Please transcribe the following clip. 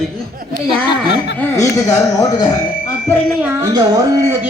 இல்லையா? வீட்டுக்காரன் நோட்டுக்காரங்க. அப்புறம் என்னையா? இங்க ஒரு வீடு கட்டி.